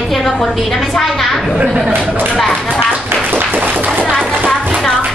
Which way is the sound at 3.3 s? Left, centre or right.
Right.